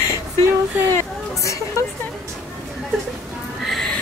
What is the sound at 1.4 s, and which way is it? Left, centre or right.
Speech, left.